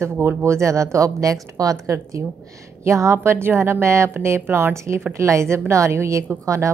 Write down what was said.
इसबगोल बहुत ज़्यादा। तो अब नेक्स्ट बात करती हूँ। यहाँ पर जो है ना मैं अपने प्लांट्स के लिए फर्टिलाइज़र बना रही हूँ। ये कोई खाना।